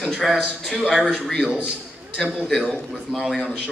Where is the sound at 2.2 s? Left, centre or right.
Centre.